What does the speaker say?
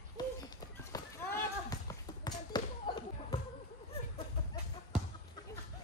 Bukan tipu.